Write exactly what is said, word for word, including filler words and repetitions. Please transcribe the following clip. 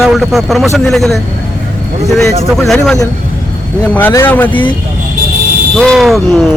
उलट प्रमोशन दिले गेले. याची याची चौकशी झाली पाहिजे. म्हणजे मालेगावमध्ये जो.